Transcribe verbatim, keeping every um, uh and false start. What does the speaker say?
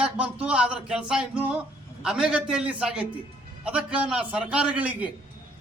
ಬಂತು, ಆದ್ರೆ ಕೆಲಸ ಇನ್ನೂ ಅಮೇಗತಿಯಲ್ಲಿ ಸಾಗೈತಿ. ಅದಕ್ಕೆ ನಾ ಸರ್ಕಾರಗಳಿಗೆ.